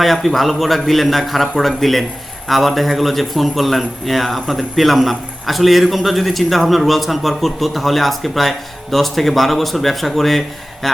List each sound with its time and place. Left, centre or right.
0.0 s a man's voice: centre